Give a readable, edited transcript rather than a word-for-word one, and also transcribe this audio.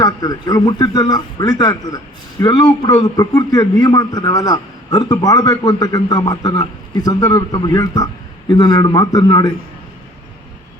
ಆಗ್ತದೆ, ಕೆಲವು ಮುಟ್ಟಿದ್ದೆಲ್ಲ ಬೆಳೀತಾ ಇರ್ತದೆ. ಇವೆಲ್ಲವೂ ಕೂಡ ಒಂದು ಪ್ರಕೃತಿಯ ನಿಯಮ ಅಂತ ನಾವೆಲ್ಲ ಅರಿತು ಬಾಳಬೇಕು ಅಂತಕ್ಕಂಥ ಮಾತನ್ನ ಈ ಸಂದರ್ಭದಲ್ಲಿ ತಮಗೆ ಹೇಳ್ತಾ, ಇನ್ನು ಎರಡು ಮಾತನ್ನಾಡಿ.